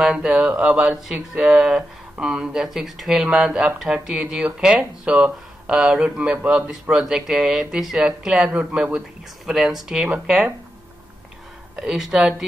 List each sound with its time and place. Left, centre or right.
0.0 s speech: centre
9.5 s speech: centre
11.7 s speech: centre